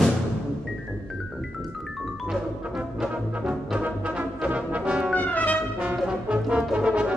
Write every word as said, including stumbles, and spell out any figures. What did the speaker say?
(no speech)